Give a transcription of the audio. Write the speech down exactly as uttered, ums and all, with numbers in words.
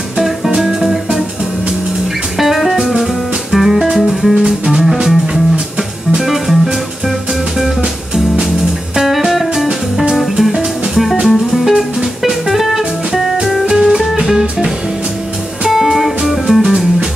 (no speech)